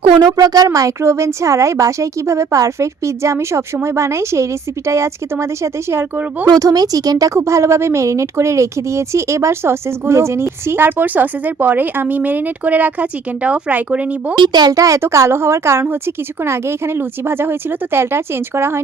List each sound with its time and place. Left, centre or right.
0.2 s speech: right
1.0 s a woman's voice: right
6.5 s speech: right
14.3 s speech: right
14.7 s speech: right